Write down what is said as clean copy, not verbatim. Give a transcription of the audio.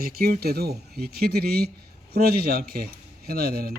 다시 끼울 때도 이 키들이 부러지지 않게 해놔야 되는데.